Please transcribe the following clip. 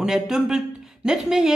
Und er dümpelt net mehr.